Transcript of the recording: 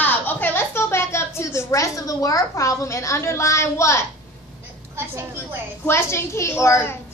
Okay, let's go back up to the rest of the word problem and underline what? Question keywords. Question key or